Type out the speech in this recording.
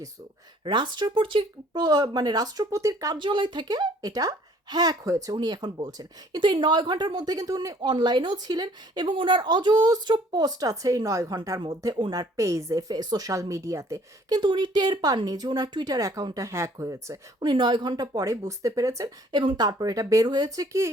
কিছু। রাষ্ট্রপতি মানে রাষ্ট্রপতির কার্যালয় থেকে এটা হ্যাক হয়েছে উনি এখন বলছেন। কিন্তু এই ৯ ঘন্টার মধ্যে কিন্তু উনি অনলাইনেও ছিলেন এবং ওনার অজস্র পোস্ট আছে এই ৯ ঘন্টার মধ্যে ওনার পেজে, সোশ্যাল মিডিয়াতে। কিন্তু উনি টের পাননি যে ওনার টুইটার অ্যাকাউন্টটা হ্যাক হয়েছে। উনি ৯ ঘন্টা পরে বুঝতে পেরেছেন এবং তারপর এটা বের হয়েছে কি?